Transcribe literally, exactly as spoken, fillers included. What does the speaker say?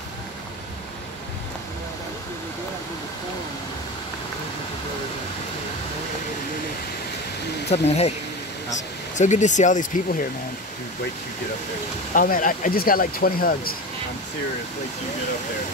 What's up, man? Hey. Huh? So good to see all these people here, man. Dude, wait till you get up there. Oh, man, I, I just got like twenty hugs. I'm serious. Wait till you get up there.